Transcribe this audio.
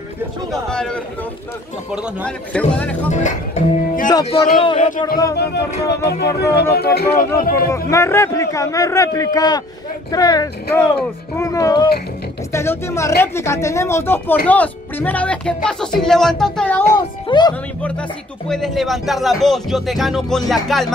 2 por 2, ¿no? 2 por 2, 2 por 2, 2 por 2, 2 por 2, 2 por 2, 2 por 2. No hay réplica, no hay réplica. 3, 2, 1. Esta es la última réplica, tenemos 2 por 2. Primera vez que paso sin levantarte la voz. No me importa si tú puedes levantar la voz, yo te gano con la calma.